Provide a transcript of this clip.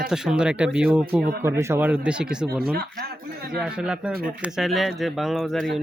এত সুন্দর একটা ভিউ উপভোগ করবে, সবার উদ্দেশ্যে কিছু বলুন। যে আসলে আপনারা ঘুরতে চাইলে যে বাংলা বাজার।